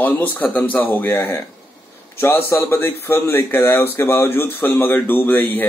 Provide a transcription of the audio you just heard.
Almost खत्म सा हो गया है। 4 साल बाद एक फिल्म लेकर आया, उसके बावजूद फिल्म अगर डूब रही है।